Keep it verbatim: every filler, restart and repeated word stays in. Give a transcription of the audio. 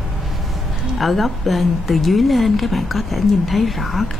Ở góc từ dưới lên các bạn có thể nhìn thấy rõ.